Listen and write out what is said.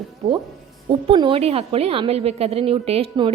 ಉಪ್ಪು ನೋಡಿ ಹಾಕ್ಕೊಳ್ಳಿ, ಆಮೇಲೆ ಬೇಕಾದರೆ ನೀವು ಟೇಸ್ಟ್ ನೋಡಿ.